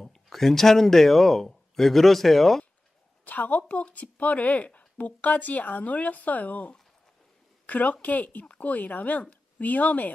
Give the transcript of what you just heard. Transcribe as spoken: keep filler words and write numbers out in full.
괜찮은데요. 왜 그러세요? 작업복 지퍼를 목까지 안 올렸어요. 그렇게 입고 일하면 위험해요.